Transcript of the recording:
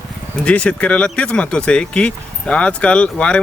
म्हणजे शेतकऱ्याला तेच महत्त्वाचं आहे की आजकाल वारे.